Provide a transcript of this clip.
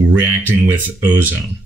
reacting with ozone.